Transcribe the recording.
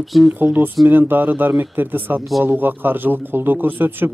Колдоосу менен дары дармектерди сатып алууга каржылык колдоо көрсөтүшүп.